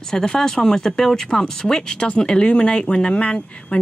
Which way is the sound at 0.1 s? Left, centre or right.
Centre.